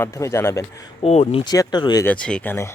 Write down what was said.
মাধ্যমে জানাবেন। ও নিচে একটা রয়ে গেছে এখানে।